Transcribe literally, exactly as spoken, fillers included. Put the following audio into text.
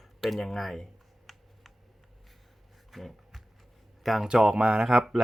เป็นยังไง นี่ กางจอออกมานะครับ